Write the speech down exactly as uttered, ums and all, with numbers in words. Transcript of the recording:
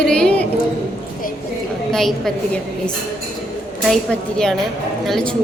കൈപ്പത്തിരി, കൈപ്പത്തിരിയാണ്. നല്ല ചൂ.